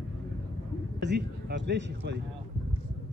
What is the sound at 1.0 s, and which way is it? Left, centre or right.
A man's voice, right.